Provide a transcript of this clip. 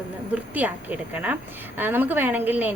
ഒന്ന് വൃത്തിയാക്കിയെടുക്കണം. നമുക്ക് വേണമെങ്കിൽ.